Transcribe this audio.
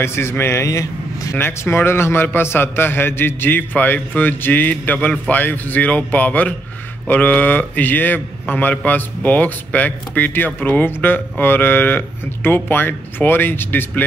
Devices में है ये। नेक्स्ट मॉडल हमारे पास आता है जी G5 G550 power और ये हमारे पास box pack PT approved और 2.4 इंच डिस्प्ले।